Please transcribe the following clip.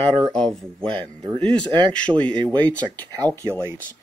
Matter of when. There is actually a way to calculate.